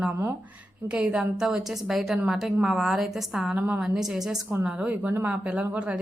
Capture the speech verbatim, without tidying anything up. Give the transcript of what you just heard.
ఇంకా ఇదంతా వచ్చేసి బయట అనమాట. ఇంక మా వారైతే స్నానం అవన్నీ చేసేసుకున్నారు. ఇగోండి మా పిల్లలు కూడా రెడీ.